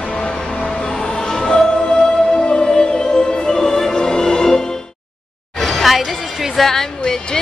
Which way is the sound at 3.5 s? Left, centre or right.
Left.